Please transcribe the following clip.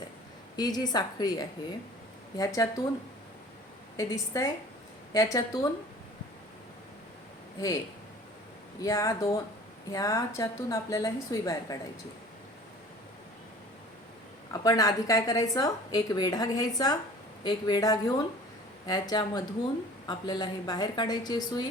ही जी साखळी आहे ह्याच्यातून हे दिसतंय, ह्याच्यातून हे या दोन ह्याच्यातून आपल्याला ही सुई बाहेर काढायची. आपण आधी काय करायचं, एक वेढा घ्यायचा, एक वेढा घेऊन ह्याच्यामधून आपल्याला हे बाहेर काढायची सुई.